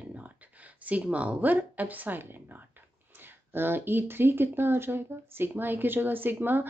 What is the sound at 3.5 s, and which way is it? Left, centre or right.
Speech, right.